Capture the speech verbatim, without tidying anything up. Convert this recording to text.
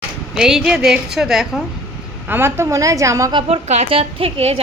এই যে দেখছো, দেখো, আমার তো মনে হয় জামা কাপড় কাচার থেকে।